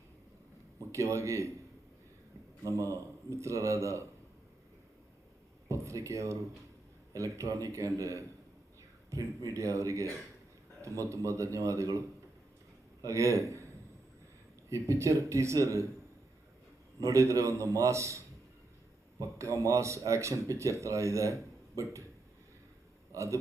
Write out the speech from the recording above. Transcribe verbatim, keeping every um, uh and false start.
ಮುಖ್ಯವಾಗಿ ನಮ್ಮ ಮಿತ್ರರಾದ ಪತ್ರಿಕೆಯವರು, electronic and print media ಅವರಿಗೆ ತುಂಬ ತುಂಬ ಧನ್ಯವಾದಗಳು. ಹಾಗೆ ಈ ಪಿಕ್ಚರ್ ಟೀಸರ್ ನೋಡಿದರೆ ಒಂದು ಮಾಸ್, ಪಕ್ಕಾ mass action picture ಥರ ಇದೆ. ಬಟ್ ಅದು.